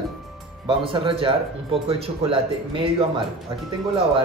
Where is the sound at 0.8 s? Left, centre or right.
Centre.